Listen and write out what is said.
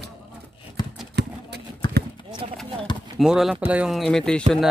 Mura lang pala yung imitation na.